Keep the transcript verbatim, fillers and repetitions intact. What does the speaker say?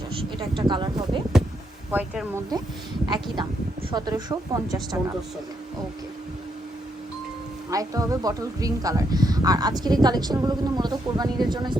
এটা একটা কালার হবে হোয়াইটের মধ্যে, একই দাম সতেরোশো পঞ্চাশ টাকা। পঞ্চাশ টাকা। ওকে, আরেকটা হবে bottle green colour. আর আজকের এই কালেকশনগুলো কিন্তু মূলত কোরবানি ঈদের জন্য।